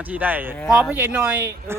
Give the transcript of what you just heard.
ที่ได้ ขอพระใหญ่หน่อย